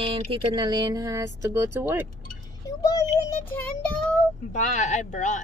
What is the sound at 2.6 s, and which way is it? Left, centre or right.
A child's voice, centre.